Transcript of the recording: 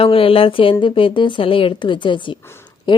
அவங்க எல்லோரும் சேர்ந்து போய்த்து சிலையை எடுத்து வச்சாச்சு.